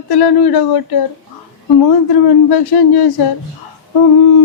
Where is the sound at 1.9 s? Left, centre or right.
Left.